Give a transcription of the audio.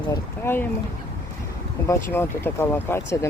Вертаємо. Бачимо, тут така локація, де